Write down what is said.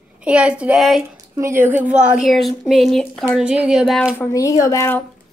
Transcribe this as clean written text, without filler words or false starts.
Hey guys, today I'm gonna do a quick vlog. Here's me and Carter's Yu-Gi-Oh battle from the Yu-Gi-Oh battle.